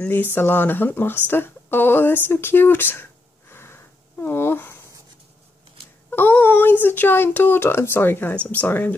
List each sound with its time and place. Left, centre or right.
0.0 s speech: left
6.0 s speech: left